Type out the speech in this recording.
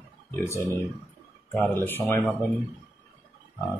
यो चाहिँ नि कार्यालय समयमा पनि।